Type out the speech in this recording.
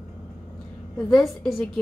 This is a